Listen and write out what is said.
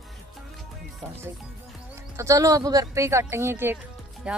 तो चलो अब घर पे ही काटेंगे केक।